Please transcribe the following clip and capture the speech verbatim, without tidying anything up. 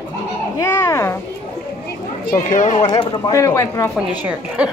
Yeah. So Karen, what happened to Michael? Better wipe it off on your shirt.